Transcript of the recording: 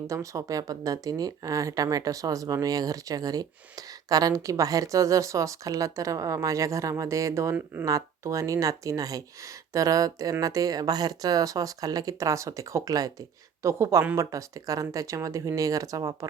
एकदम सोप्या पद्धतीने टमॅटो सॉस बनवूया घरच्या घरी. कारण की बाहेरचा जर सॉस खाल्ला तर माझ्या घरामध्ये दोन नातू आणि नातीन आहे, तर त्यांना ते बाहेरचा सॉस खाल्ला की त्रास होते, खोकला येते. तो खूप आंबट असते, कारण त्याच्यामध्ये व्हिनेगरचा वापर.